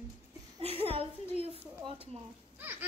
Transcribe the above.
I listen to you for all tomorrow.